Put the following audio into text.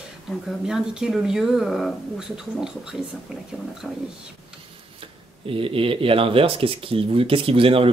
Donc bien indiquer le lieu où se trouve l'entreprise pour laquelle on a travaillé. Et à l'inverse, qu'est-ce qui vous énerve le